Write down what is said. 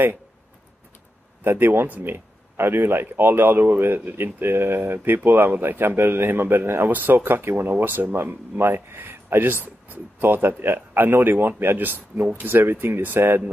That they wanted me. I knew like all the other people. I was like, I'm better than him, I'm better than him. I was so cocky when I was there. I just thought that I know they want me. I just noticed everything they said. And